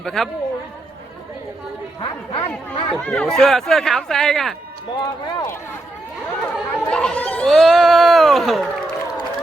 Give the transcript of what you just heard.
นะครับ โอ้โหเสื้อขาวแซงอ่ะ บอกแล้ว โอ้